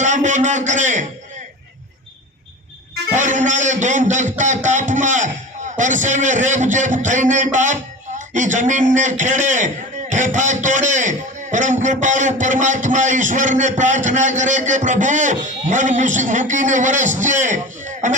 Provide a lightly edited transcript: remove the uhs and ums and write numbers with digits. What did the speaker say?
લાંબો ન કરે. પર ઉનાળે ધોમ ધકતા તાપમાં પરસેવે રેબઝેબ થઈને બાપ ઈ જમીનને ખેડે, ઠેફા તોડે, પરમ કૃપાળુ પરમાત્મા ઈશ્વરને પ્રાર્થના કરે કે પ્રભુ, મન મૂકીને વરસજે. અમે.